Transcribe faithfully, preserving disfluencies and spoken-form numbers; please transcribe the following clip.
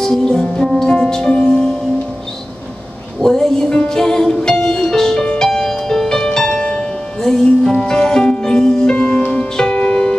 Sit up into the trees where you can't reach, where you can't reach.